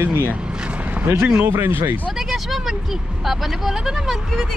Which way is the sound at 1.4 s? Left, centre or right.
Right.